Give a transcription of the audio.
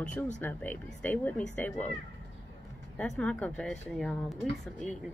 Choose nut, baby. Stay with me, stay woke. That's my confession, y'all. We some eating.